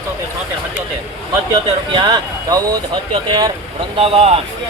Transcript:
76, 76, 77, 77 રૂપિયા, 1477, વૃંદાવન.